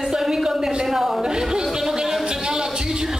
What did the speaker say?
Estoy muy contenta en la obra. Pues es que no quería enseñar la chichi, pues.